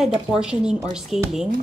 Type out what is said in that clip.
The portioning or scaling.